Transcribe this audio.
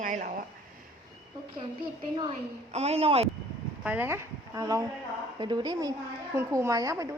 ไงเราอะ หนูเขียนผิดไปหน่อย เอาไม่หน่อย ไปแล้วนะเอาลองไปดูดิมีคุณครูมายังไปดู